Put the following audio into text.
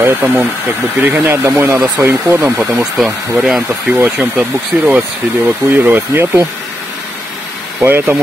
Поэтому как бы перегонять домой надо своим ходом, потому что вариантов его чем-то отбуксировать или эвакуировать нету. Поэтому